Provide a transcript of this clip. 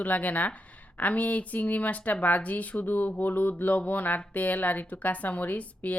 লাগে না। আমি এই চিংড়ি মাছটা ভাজি শুধু হলুদ, লবণ আর তেল আর একটু কাঁচামরিচ, পেঁয়াজ।